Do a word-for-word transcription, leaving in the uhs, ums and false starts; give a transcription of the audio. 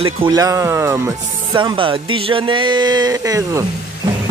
לכולם, סמבה די ז'נר!